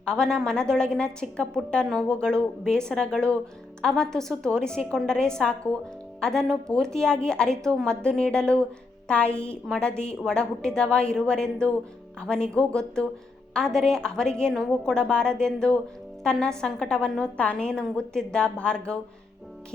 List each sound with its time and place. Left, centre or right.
0.0 s a woman's voice: centre